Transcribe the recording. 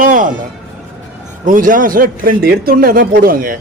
ருஜான் trend எடுத்த உடனே அதான் போடுவாங்க.